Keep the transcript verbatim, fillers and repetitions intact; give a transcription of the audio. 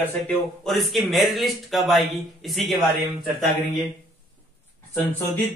कर सकते हो और इसकी मेरिट लिस्ट कब आएगी, इसी के बारे में चर्चा करेंगे। संशोधित।